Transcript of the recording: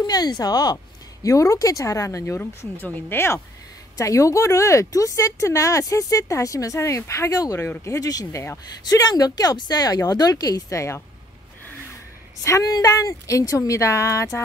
크면서 요렇게 자라는 요런 품종인데요. 자, 요거를 두 세트나 세 세트 하시면 사장님이 파격으로 요렇게 해주신대요. 수량 몇 개 없어요. 8개 있어요. 3단 앵초입니다. 자,